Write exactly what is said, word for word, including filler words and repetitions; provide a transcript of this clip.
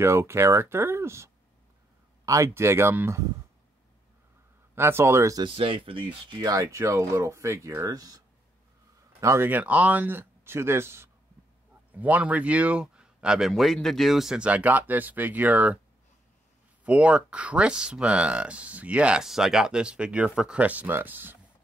Joe characters. I dig 'em. That's all there is to say for these G I. Joe little figures. Now we're gonna get on to this one review I've been waiting to do since I got this figure for Christmas. Yes, I got this figure for Christmas.